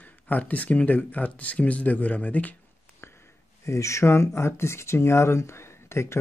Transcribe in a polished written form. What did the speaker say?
Hard diskimizi de göremedik. Şu an hard disk için yarın tekrar.